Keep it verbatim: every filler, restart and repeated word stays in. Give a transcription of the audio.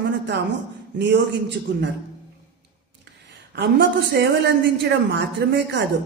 తాము నియోగించుకున్నారు. అమ్మకు సేవలందించడం మాత్రమే కాదు.